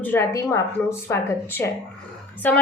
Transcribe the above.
ગુજરાતીમાં આપનું સ્વાગત છે.